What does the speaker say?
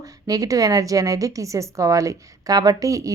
Negative energy అనేది తీసేసుకోవాలి. కాబట్టి.